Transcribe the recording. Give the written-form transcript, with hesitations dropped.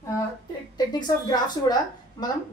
Techniques of graphs కూడా మనం.